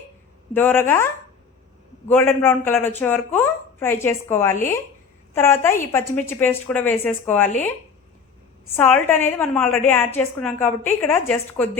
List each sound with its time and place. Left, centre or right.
0.5 s a woman's voice: centre
8.7 s a woman's voice: centre